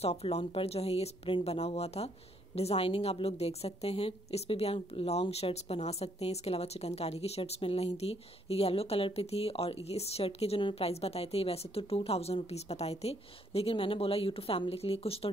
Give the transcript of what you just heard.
Soft lawn पर जो है ये प्रिंट बना हुआ था। डिज़ाइनिंग आप लोग देख सकते हैं। इस पर भी आप लॉन्ग शर्ट्स बना सकते हैं। इसके अलावा चिकनकारी की शर्ट्स मिल रही थी, ये येलो कलर पे थी। और ये इस शर्ट के जो उन्होंने प्राइस बताए थे वैसे तो 2000 रुपीज़ बताए थे, लेकिन मैंने बोला यूट्यूब फैमिली के लिए कुछ तो।